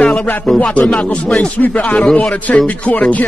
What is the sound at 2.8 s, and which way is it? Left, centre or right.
Speech, left.